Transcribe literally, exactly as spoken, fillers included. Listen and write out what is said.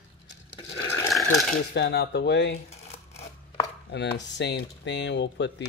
Push this fan out the way. And then same thing, we'll put the